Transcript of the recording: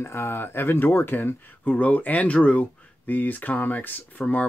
Evan Dorkin, who wrote and drew these comics for Marvel.